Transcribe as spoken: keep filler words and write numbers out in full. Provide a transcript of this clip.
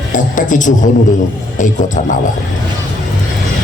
একটা কিছু হনু রে, এই কথা না ভাব।